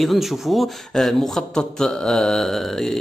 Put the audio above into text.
أيضا نشوفوا مخطط.